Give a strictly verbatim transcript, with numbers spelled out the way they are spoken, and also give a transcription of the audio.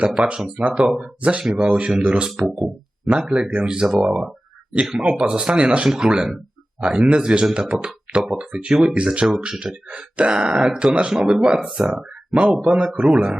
Patrząc na to, zaśmiewały się do rozpuku. Nagle gęś zawołała: Niech małpa zostanie naszym królem! A inne zwierzęta pod, to podchwyciły i zaczęły krzyczeć: Tak, to nasz nowy władca! Małpa na króla!